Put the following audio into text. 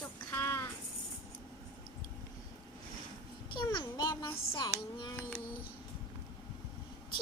จกค่ะ ที่เหมือนแบบมาใส่ไง